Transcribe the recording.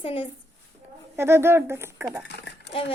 Ya da 4 dakikada. Evet.